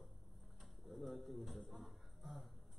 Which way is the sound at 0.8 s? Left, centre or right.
Centre.